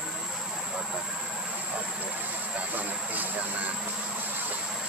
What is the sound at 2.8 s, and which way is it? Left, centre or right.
Vehicle, right.